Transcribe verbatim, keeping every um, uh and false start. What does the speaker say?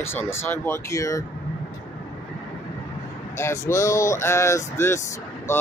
On the sidewalk here, as well as this.